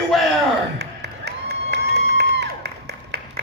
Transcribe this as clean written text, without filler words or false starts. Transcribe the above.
Everywhere.